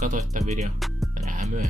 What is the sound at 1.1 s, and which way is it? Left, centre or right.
Music, right.